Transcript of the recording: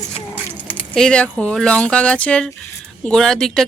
এই দেখো লঙ্কা গাছের গোড়ার দিকটা।